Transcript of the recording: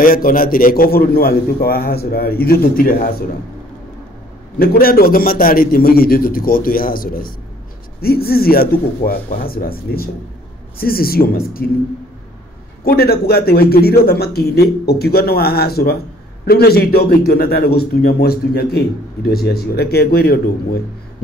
Akona atĩrĩ, angĩkorwo bũrũri nĩ wagĩtuĩka wa hustler rĩ, ithuĩ tũtirĩ hustler. Nĩ kũrĩ andũ angĩ matarĩtie moige ithuĩ tũtikoragwo twĩ hustlers. Sisi hatuko kwa hustlers nation. Sisi sio maskini. Kũu ndĩrenda kuga atĩ waingĩrire ũthamaki-inĩ ũkiuga nĩ wa hustler, rĩu nacio itonga ikĩona tarĩ gũcitunya mwacitunya kĩ indo ciacio. Reke ngwĩre ũndũ ũmwe.